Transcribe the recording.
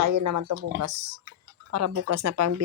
Tayo naman to bukas. Para bukas na pang.